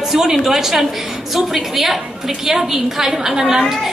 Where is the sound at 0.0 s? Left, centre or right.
Centre.